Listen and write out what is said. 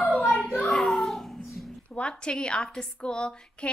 Walked Tiggy off to school.